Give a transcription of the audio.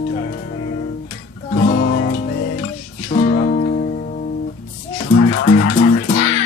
Garbage truck.